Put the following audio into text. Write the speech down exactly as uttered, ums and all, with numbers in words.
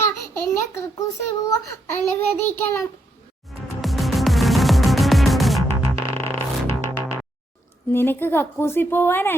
എന്നെ കക്കൂസിൽ പോവാൻ അനുവദിക്കണം. നിനക്ക് കക്കൂസി പോവാൻ.